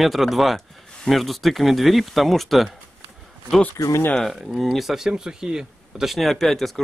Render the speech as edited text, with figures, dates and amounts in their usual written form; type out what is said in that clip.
Метра два между стыками двери, потому что доски у меня не совсем сухие. Точнее, опять я скажу.